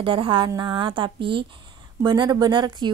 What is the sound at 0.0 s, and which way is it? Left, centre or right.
A woman's voice, right.